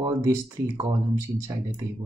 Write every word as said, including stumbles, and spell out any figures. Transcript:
All these three columns inside the table.